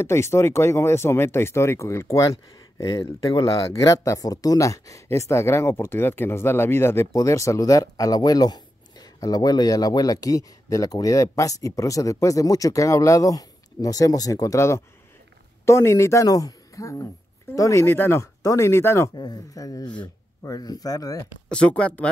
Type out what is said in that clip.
Histórico, es un momento histórico en el cual tengo la grata fortuna, esta gran oportunidad que nos da la vida de poder saludar al abuelo y a la abuela aquí de la comunidad de Paz y Progreso. Después de mucho que han hablado, nos hemos encontrado. Tony Nitano. Tony Nitano. Tony Nitano. Buenas tardes. Sucuat.